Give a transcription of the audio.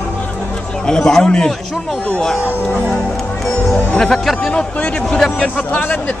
هلا بعوني. شو الموضوع؟ أنا فكرت ينطوا يجي كده نحطها على النت.